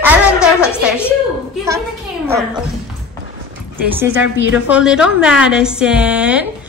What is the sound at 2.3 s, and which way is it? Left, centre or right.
Speech, centre.